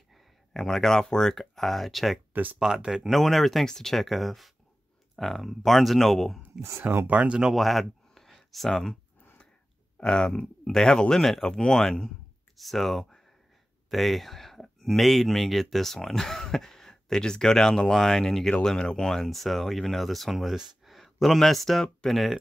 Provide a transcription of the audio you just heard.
And when I got off work, I checked the spot that no one ever thinks to check of, Barnes & Noble. So Barnes & Noble had some. They have a limit of one, so they made me get this one. They just go down the line and you get a limit of one. So even though this one was a little messed up and it